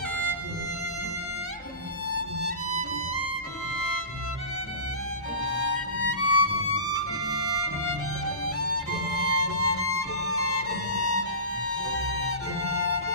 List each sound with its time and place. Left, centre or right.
5.5 s music: left
8.5 s music: left